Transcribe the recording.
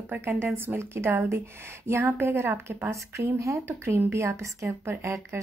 ऊपर condense milk की डाल दी। यहाँ पे अगर आपके पास क्रीम है तो क्रीम भी आप इसके ऊपर ऐड कर।